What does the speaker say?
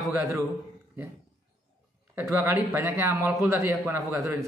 Avogadro ya. Dua kali banyaknya molekul tadi ya, bukan Avogadro ini.